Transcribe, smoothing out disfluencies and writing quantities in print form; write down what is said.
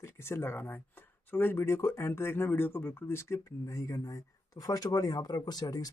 तरीके से लगाना है। So guys, video को एंड तक देखना, वीडियो को बिल्कुल भी स्किप नहीं करना है। तो first of all यहाँ पर आपको सेटिंग्स